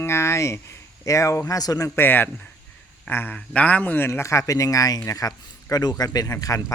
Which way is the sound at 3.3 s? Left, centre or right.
Left.